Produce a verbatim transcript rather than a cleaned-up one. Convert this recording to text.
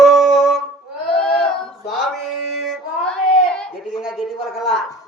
స్వామి గట్టిగా గట్టి పలకల్లా.